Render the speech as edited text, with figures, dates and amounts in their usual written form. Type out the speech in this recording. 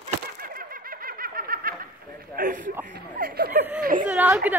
So now I'm gonna.